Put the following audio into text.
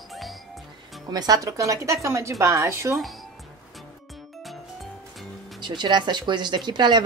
Começar trocando aqui da cama de baixo. Deixa eu tirar essas coisas daqui pra levar.